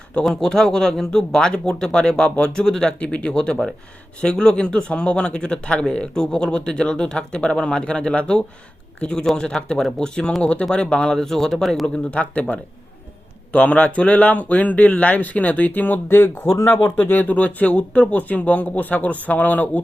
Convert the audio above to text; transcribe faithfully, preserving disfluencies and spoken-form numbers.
তখন কোথাও কোথাও কিন্তু বাজ পড়তে পারে বা বজ্রবিদ্যুৎ অ্যাক্টিভিটি হতে পারে। সেগুলো কিন্তু সম্ভাবনা কিছুটা থাকবে। একটু উপকূলবর্তী জেলাতেও থাকতে পারে, আবার মাঝখানে জেলাতেও কিছু কিছু অংশে থাকতে পারে। পশ্চিমবঙ্গ হতে পারে, বাংলাদেশেও হতে পারে, এগুলো কিন্তু থাকতে পারে। তো আমরা চলে এলাম উইন্ডির লাইভ স্ক্রিনে। তো ইতিমধ্যে ঘূর্ণাবর্ত যেহেতু রয়েছে উত্তর পশ্চিম বঙ্গোপসাগর সংলগ্ন।